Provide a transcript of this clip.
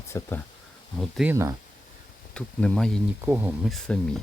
Година. Тут немає нікого, ми самі.